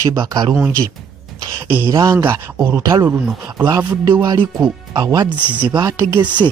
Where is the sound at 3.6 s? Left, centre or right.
Right.